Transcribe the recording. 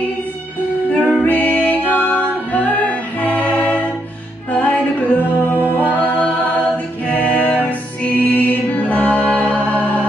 The ring on her hand by the glow of the kerosene light.